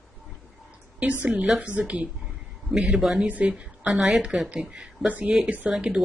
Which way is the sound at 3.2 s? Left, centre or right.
Right.